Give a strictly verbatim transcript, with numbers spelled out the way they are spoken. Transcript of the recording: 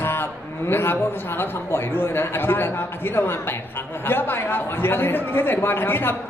นะครับก็คชาก็ทำบ่อยด้วยนะอาทิตย์ละ ใช่ครับ อาทิตย์ละประมาณแปดครั้งนะครับ เยอะไปครับ อ๋อเยอะ อาทิตย์หนึงมีแค่เจ็ดวันครับ อาทิตย์ทำ